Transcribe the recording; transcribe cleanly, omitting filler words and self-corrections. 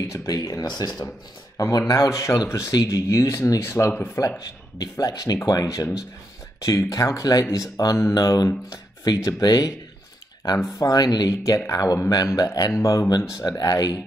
Theta B in the system. And we'll now show the procedure using the slope deflection equations to calculate this unknown theta B and finally get our member end moments at A.